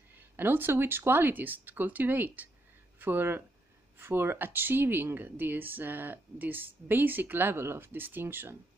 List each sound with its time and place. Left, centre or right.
0.4 s speech: right